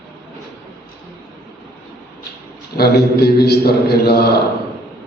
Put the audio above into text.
आणि 23 तारखेला.